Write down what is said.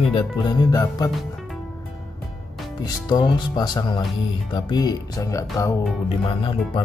Ini Deadpool ini dapat pistol sepasang lagi, tapi saya nggak tahu di mana, lupa.